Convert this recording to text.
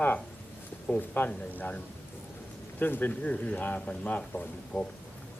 าพปูนปั้นในนั้น ซึ่งเป็นที่ฮือฮากันมากตอนนี้พบ